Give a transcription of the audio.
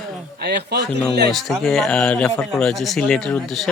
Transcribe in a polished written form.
সুনামগঞ্জ থেকে রেফার করা হয়েছে সিলেটের উদ্দেশ্যে।